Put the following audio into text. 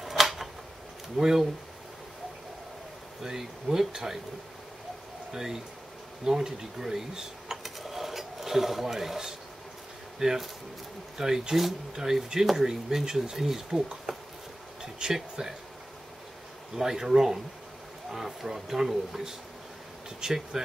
Will the work table be 90 degrees to the ways? Now, Dave Gingery mentions in his book to check that later on, after I've done all this, to check that.